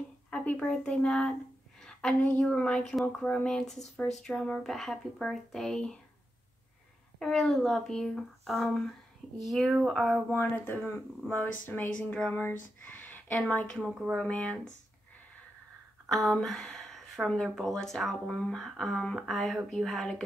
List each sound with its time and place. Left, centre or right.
0.3 s a woman's voice: centre
7.2 s speech: centre
10.3 s speech: left; by 14.7 s centre
16.3 s speech: centre